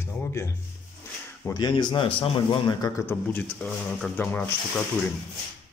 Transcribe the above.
Технология. Вот я не знаю, самое главное, как это будет, когда мы отштукатурим.